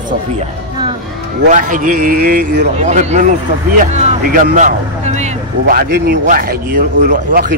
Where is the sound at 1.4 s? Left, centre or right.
Right.